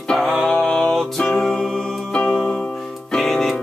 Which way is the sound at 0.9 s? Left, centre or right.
Centre.